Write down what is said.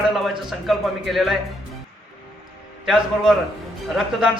लावायचा संकल्प आम्ही केलेला आहे. त्याचबरोबर रक्तदान.